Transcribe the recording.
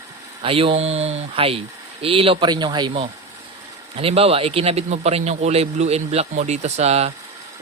Ay, yung high. Iilaw pa rin yung high mo. Halimbawa, ikinabit mo pa rin yung kulay blue and black mo dito sa